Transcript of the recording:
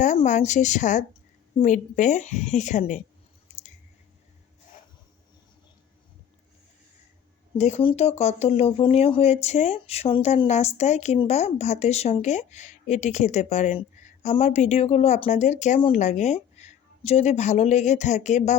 মাংসের স্বাদ মিটবে এখানে। দেখুন তো কত লোভনীয় হয়েছে। সন্ধ্যার নাস্তায় কিংবা ভাতের সঙ্গে এটি খেতে পারেন। আমার ভিডিওগুলো আপনাদের কেমন লাগে? যদি ভালো লেগে থাকে বা